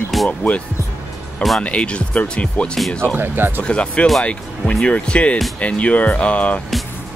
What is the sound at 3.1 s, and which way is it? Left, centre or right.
Speech, right.